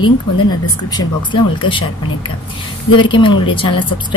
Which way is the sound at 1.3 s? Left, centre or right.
Centre.